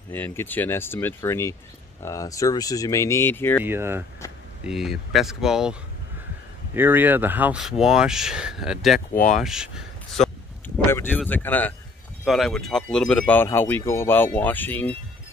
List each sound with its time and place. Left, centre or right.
0.1 s speech: centre
3.6 s speech: centre
9.1 s speech: left
9.4 s speech: centre
10.9 s speech: centre